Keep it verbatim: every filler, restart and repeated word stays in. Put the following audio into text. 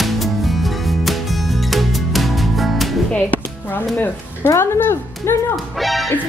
Okay, we're on the move. We're on the move. No, no. It's